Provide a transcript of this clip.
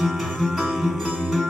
(no speech)